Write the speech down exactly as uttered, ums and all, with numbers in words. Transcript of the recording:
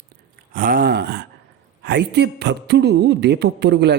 ఆ, అయితే భక్తుడు దీపపురుగులా.